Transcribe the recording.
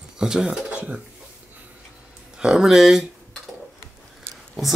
Watch out. Shit. Harmony. What's